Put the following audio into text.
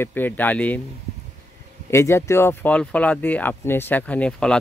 পেঁপে, ডালিম এ জাতীয় ফল ফলাদি আপনি সেখানে ফলাতে।